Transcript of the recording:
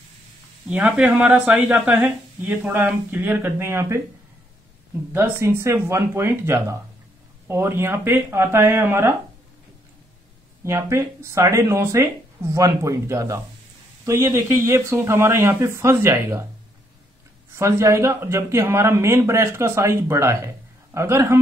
यहाँ पे हमारा साइज आता है, ये थोड़ा हम क्लियर कर दें, यहाँ पे 10 इंच से 1 पॉइंट ज्यादा, और यहाँ पे आता है हमारा यहाँ पे 9.5 से 1 पॉइंट ज्यादा। तो ये देखिए ये सूट हमारा यहाँ पे फंस जाएगा, जबकि हमारा मेन ब्रेस्ट का साइज बड़ा है। अगर हम